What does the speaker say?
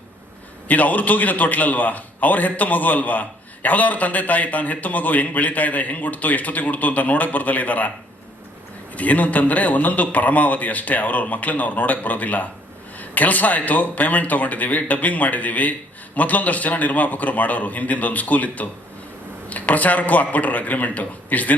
ಇದು ಅವ್ರು ತೂಗಿದ ತೊಟ್ಲಲ್ವಾ? ಅವ್ರ ಹೆತ್ತ ಮಗು ಅಲ್ವಾ? ಯಾವ್ದಾದ್ರು ತಂದೆ ತಾಯಿ ತಾನು ಹೆತ್ತ ಮಗು ಹೆಂಗ್ ಬೆಳೀತಾ ಇದೆ, ಹೆಂಗ್ ಹುಡ್ತು, ಎಷ್ಟೊತ್ತಿಗೆ ಹುಡ್ತು ಅಂತ ನೋಡಕ್ ಬರ್ದಲ್ಲೇ ಇದಾರ? ಇದೇನು ಅಂತಂದ್ರೆ ಒಂದೊಂದು ಪರಮಾವಧಿ ಅಷ್ಟೇ. ಅವ್ರವ್ರ ಮಕ್ಳನ್ನ ಅವ್ರು ನೋಡಕ್ ಬರೋದಿಲ್ಲ. ಕೆಲಸ ಆಯಿತು, ಪೇಮೆಂಟ್ ತೊಗೊಂಡಿದ್ದೀವಿ, ಡಬ್ಬಿಂಗ್ ಮಾಡಿದ್ದೀವಿ. ಮೊದಲೊಂದಷ್ಟು ಜನ ನಿರ್ಮಾಪಕರು ಮಾಡೋರು. ಹಿಂದಿಂದ ಒಂದು ಸ್ಕೂಲ್ ಇತ್ತು, ಪ್ರಚಾರಕ್ಕೂ ಹಾಕ್ಬಿಟ್ರು ಅಗ್ರಿಮೆಂಟು. ಇಷ್ಟು ದಿನ.